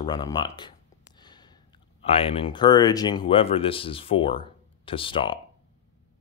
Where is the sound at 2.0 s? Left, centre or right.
Centre.